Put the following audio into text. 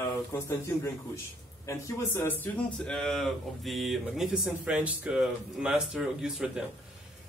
Constantin Brâncuși. And he was a student of the magnificent French master Auguste Rodin.